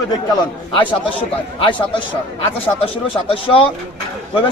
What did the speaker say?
দেখ কেলন। আয় 2700 কয়, আয় 2700, আচ্ছা 2700 রুপে 2700। কইবেন।